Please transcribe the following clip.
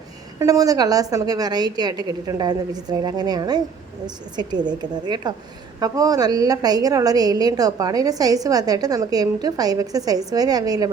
രണ്ട് മൂന്ന് കളേഴ്സ് നമുക്ക് വെറൈറ്റി ആയിട്ട് കിട്ടിയിട്ടുണ്ടായിരുന്നു വിചിത്രയിൽ. അങ്ങനെയാണ് സെറ്റ് ചെയ്തേക്കുന്നത് കേട്ടോ. അപ്പോൾ നല്ല ഫ്ലൈറുള്ളൊരു എ ലൈൻ ടോപ്പാണ്. ഇതിന്റെ സൈസ് വന്നിട്ട് നമുക്ക് M to 5X size വരെ അവൈലബിൾ.